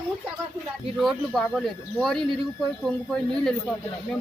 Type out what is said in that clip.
ఈ రోడ్లు బాగోలేదు, మోరీలు ఇరిగిపోయి పొంగిపోయి నీళ్ళు వెళ్ళిపోతున్నాయి. మేము.